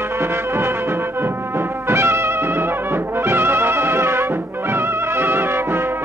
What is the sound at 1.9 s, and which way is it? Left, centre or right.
Brass instrument, right.